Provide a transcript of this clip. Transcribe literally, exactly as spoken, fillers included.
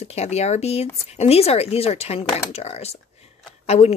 The caviar beads, and these are these are ten gram jars. I wouldn't